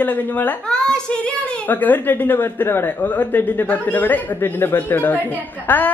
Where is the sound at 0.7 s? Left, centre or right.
Centre.